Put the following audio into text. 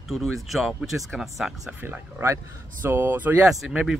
to do his job, which is kind of sucks, I feel like, all right? So yes, it may be